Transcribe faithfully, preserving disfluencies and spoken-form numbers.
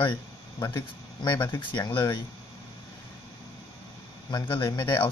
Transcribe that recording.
อ้ย บันทึกไม่บันทึกเสียงเลย มันก็เลยไม่ได้เอา